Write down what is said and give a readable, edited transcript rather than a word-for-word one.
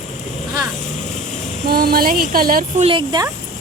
हां. मग मला ही कलरफुल एक द्या.